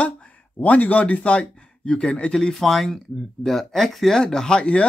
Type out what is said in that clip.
Once you got this side, you can actually find the x here, the height here.